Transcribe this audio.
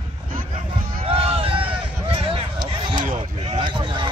Upfield, you're not going to.